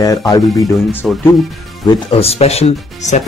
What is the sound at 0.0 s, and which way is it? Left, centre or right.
Speech, centre.